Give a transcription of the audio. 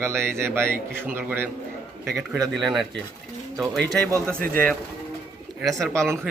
এই যে ভাই কি সুন্দর করে প্যাকেট করে দিলেন আর কি। তো এইটাই বলতেছি যে রেসার পালন।